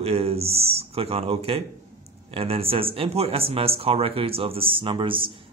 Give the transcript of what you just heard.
Is click on OK, and then it says import SMS call records of this numbers.